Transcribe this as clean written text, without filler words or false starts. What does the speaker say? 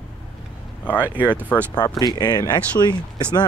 All right, here at the first property, and actually it's not